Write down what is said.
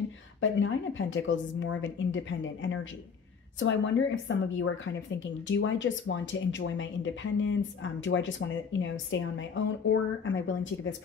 But Nine of Pentacles is more of an independent energy. So I wonder if some of you are kind of thinking, do I just want to enjoy my independence? Do I just want to, you know, stay on my own? Or am I willing to give this